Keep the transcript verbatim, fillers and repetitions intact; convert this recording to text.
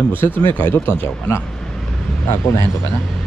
全部説明書いとったんちゃうかな。あ、この辺とかな。